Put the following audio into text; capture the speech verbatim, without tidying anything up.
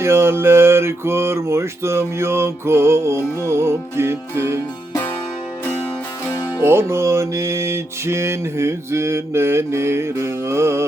Hayaller kurmuştum, yok olup gitti. Onun için hüzünlenir.